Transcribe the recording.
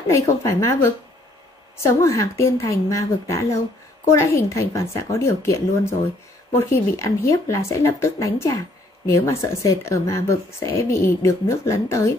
Đây không phải ma vực. Sống ở Hạc Tiên Thành ma vực đã lâu, cô đã hình thành phản xạ có điều kiện luôn rồi. Một khi bị ăn hiếp là sẽ lập tức đánh trả. Nếu mà sợ sệt ở ma vực sẽ bị được nước lấn tới.